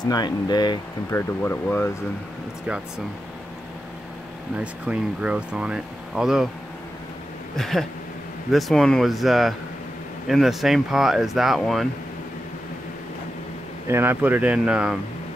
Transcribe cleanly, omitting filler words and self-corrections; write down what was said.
Night and day compared to what it was, and it's got some nice clean growth on it. Although this one was in the same pot as that one, and I put it in.